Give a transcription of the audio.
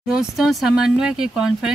दोस्तों, समन्वय के कॉन्फ्रेंस।